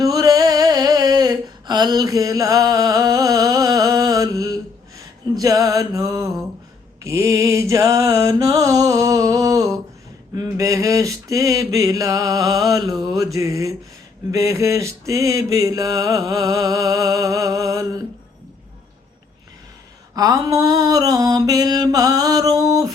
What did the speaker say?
জুড়ে আল হেলাল। জানো কি জানো বেহেশতি বিলাল যে বেহেশতি বিলাল। আমর বিল মারুফ।